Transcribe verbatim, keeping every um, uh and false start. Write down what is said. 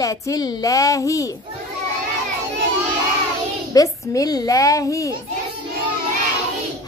الله. بسم الله.